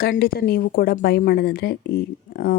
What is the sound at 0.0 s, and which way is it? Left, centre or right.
Speech, left.